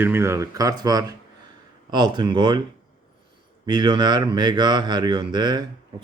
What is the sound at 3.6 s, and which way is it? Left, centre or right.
Speech, centre.